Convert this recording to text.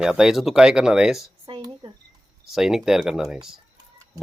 आता याचं तू काय करणार आहेस? सैनिक. सैनिक तयार करणार आहेस.